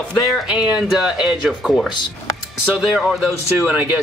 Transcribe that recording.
There, and Edge, of course. So there are those two, and I guess